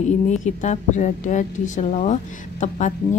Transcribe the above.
Ini kita berada di Selo, tepatnya.